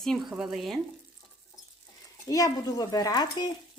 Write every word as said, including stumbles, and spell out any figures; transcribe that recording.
сім хвилин. І я буду вибирати.